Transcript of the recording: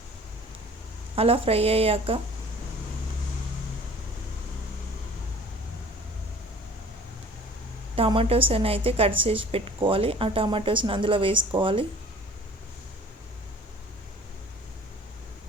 అలా ఫ్రై అయ్యాక టమాటోస్ అని అయితే కట్ చేసి పెట్టుకోవాలి. ఆ టమాటోస్ని అందులో వేసుకోవాలి.